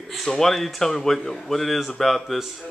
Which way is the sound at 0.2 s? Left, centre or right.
Centre.